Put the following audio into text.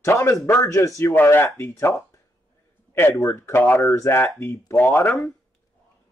Thomas Burgess, you are at the top. Edward Cotter's at the bottom.